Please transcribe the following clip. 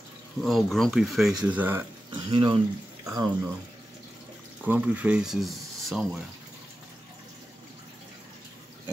Oh, Grumpy Face is at. You know, I don't know. Grumpy Face is somewhere.